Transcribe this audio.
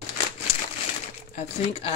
I think I